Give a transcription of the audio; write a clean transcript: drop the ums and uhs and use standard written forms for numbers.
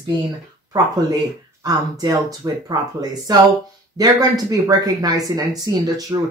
Being properly dealt with properly. So they're going to be recognizing and seeing the truth.